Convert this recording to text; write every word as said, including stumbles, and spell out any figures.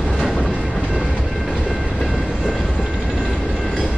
(no speech)